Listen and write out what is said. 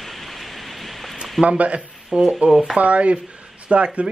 Mamba F405 Stark. The